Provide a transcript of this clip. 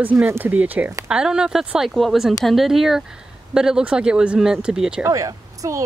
Was meant to be a chair. I don't know if that's like what was intended here, but it looks like it was meant to be a chair. Oh yeah, it's a little